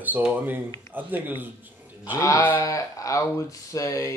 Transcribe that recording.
So, I mean, I think it was genius. I would say.